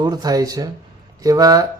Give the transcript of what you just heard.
દૂર થાય છે એવા.